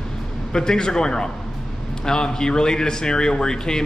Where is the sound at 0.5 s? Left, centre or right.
Centre.